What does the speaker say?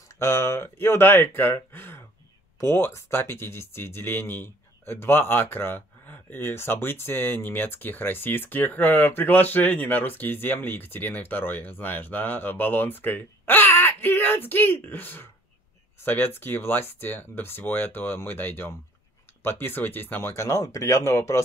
Иудаика. По 150 делений, 2 акра. И события немецких, российских приглашений на русские земли Екатерины II, знаешь, да, Болонской. А, немецкий! Советские власти, до всего этого мы дойдем. Подписывайтесь на мой канал, приятного просмотра.